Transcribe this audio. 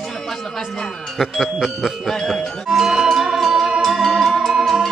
Lepas, lepas.